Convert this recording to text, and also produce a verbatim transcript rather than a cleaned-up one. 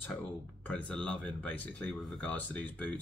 Total Predator loving, basically, with regards to these boots.